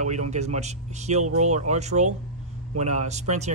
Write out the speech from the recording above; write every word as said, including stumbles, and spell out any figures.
That way you don't get as much heel roll or arch roll when uh, sprinting.